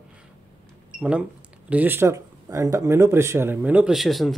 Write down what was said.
మనం register and menu press చేయాలి. Menu press చేసిన